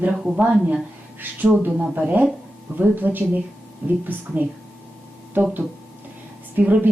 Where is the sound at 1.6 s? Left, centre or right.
Right.